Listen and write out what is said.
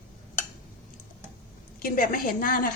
กินแบบไม่เห็นหน้านะคะ